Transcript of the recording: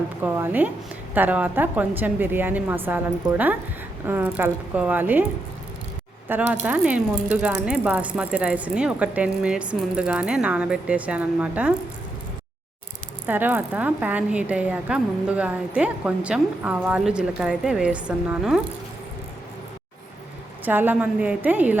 కలుపుకోవాలి. తర్వాత కొంచెం బిర్యానీ మసాలాను కూడా కలుపుకోవాలి. తర్వాత నేను ముందుగానే బాస్మతి రైస్ని ఒక 10 మినిట్స్ ముందుగానే నానబెట్టేసాను అనమాట. తర్వాత ప్యాన్ హీట్ అయ్యాక ముందుగా అయితే కొంచెం ఆవాలు జీలకర్ర అయితే వేస్తున్నాను. చాలామంది అయితే ఇలా.